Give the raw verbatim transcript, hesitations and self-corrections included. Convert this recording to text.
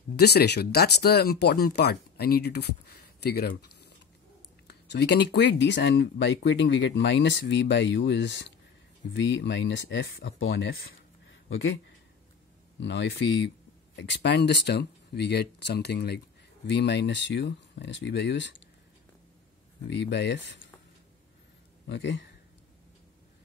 This ratio, that's the important part I need you to figure out. So we can equate these, and by equating we get minus V by U is V minus F upon F. Okay, now if we expand this term, we get something like V minus U minus V by U is V by F. Okay.